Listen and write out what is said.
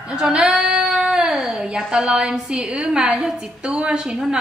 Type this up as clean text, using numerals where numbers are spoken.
Nyob zoo na, yav tas los MC wb mas yog txiv tub, tab sis hnub no.